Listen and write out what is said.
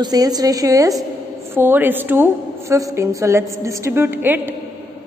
Sales ratio is 4:15. So let's distribute it.